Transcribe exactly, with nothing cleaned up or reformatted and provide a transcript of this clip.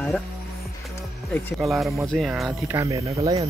आएर एकछिन कलाएर म चाहिँ हात्ती काम हेर्नको लागि।